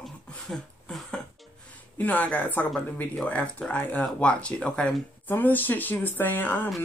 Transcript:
You know, I gotta talk about the video after I watch it, okay? Some of the shit she was saying, I'm